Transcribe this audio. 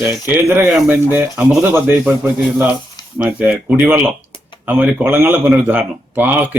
കേന്ദ്ര ഗവൺമെന്റിന്റെ അമൃത് പദ്ധതി ഉൾപ്പെടുത്തിയിട്ടുള്ള മറ്റേ കുടിവെള്ളം, അതുപോലെ കുളങ്ങളുടെ പുനരുദ്ധാരണം, പാർക്ക്.